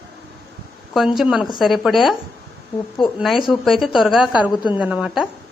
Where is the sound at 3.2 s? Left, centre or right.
Centre.